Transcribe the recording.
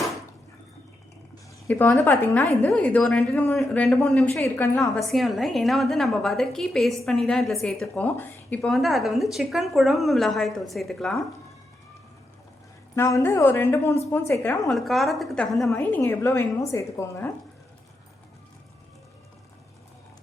இப்போ வந்து பார்த்திங்கன்னா இது ஒரு 2-3 நிமிஷம் இருக்குன்னுலாம் அவசியம் இல்லை. ஏன்னா வந்து நம்ம வதக்கி பேஸ்ட் பண்ணி தான் இதில் சேர்த்துருக்கோம். இப்போ வந்து அதை வந்து சிக்கன் குழம்பு மிளகாய் தூள் சேர்த்துக்கலாம். நான் வந்து ஒரு 2-3 ஸ்பூன் சேர்க்குறேன். உங்களுக்கு காரத்துக்கு தகுந்த மாதிரி நீங்கள் எவ்வளோ வேணுமோ சேர்த்துக்கோங்க.